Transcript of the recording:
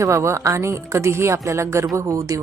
ठेवावं आणि कधीही आपल्याला गर्व होऊ देऊ.